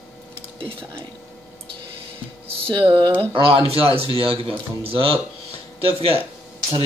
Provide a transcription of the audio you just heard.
Be fine. So. Alright, and if you like this video, give it a thumbs up. Don't forget.